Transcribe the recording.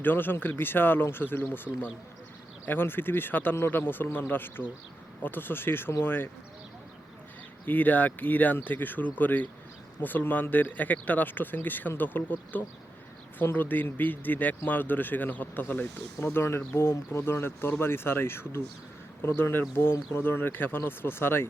জনসংখ্যার বিশাল অংশ ছিল মুসলমান। এখন পৃথিবীর 57টা মুসলমান রাষ্ট্র, অথচ সেই সময়ে ইরাক, ইরান থেকে শুরু করে মুসলমানদের এক একটা রাষ্ট্র চেঙ্গিস খান দখল করত। 15 দিন, 20 দিন, এক মাস ধরে সেখানে হত্যা চালাইতো। কোনো ধরনের বোম, কোনো ধরনের তরবারি ছাড়াই, শুধু কোনো ধরনের বোম, কোনো ধরনের ক্ষেপণাস্ত্র ছাড়াই।